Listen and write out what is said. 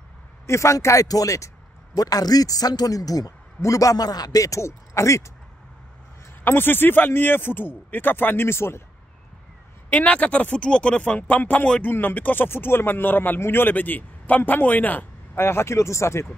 I faŋ ka a ye toilet. But a riit santo niŋ duuma. Bulubaa mara bee to. A riit. A musu siifaalu niŋ i ye i futuu, i ka faa nimisoo le la. I niŋ a ka tara futuwo kono faŋ, pampamoo ye duŋ naŋ, because of futuwo le maŋ normal, muɲoo le be jee. Pampamoo ye naa, a ye a hakkiloo tu saatee kono.